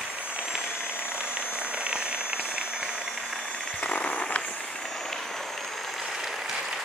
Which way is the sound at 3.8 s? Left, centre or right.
Left.